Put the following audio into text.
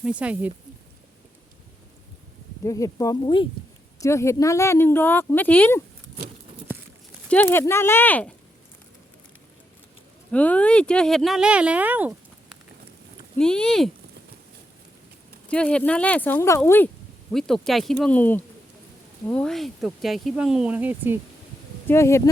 ไม่ใช่เห็ด เดี๋ยวเห็ดปลอม อุ้ย เจอเห็ดหน้าแร่หนึ่งดอกแม่ถิน เจอเห็ดหน้าแร่ เฮ้ย เจอเห็ดหน้าแร่แล้ว นี่ เจอเห็ดหน้าแร่สองดอก อุ้ย อุ้ย ตกใจคิดว่างู โอ้ย ตกใจคิดว่างูนะ FC เจอเห็ดหน้า